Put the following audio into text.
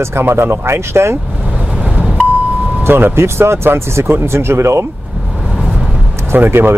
Das kann man dann noch einstellen. So, und dann piepst er, 20 Sekunden sind schon wieder um. So, dann gehen wir